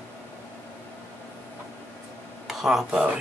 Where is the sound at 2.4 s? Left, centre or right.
Centre.